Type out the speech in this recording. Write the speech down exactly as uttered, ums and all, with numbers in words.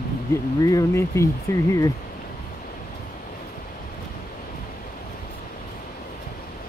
Getting real nippy through here.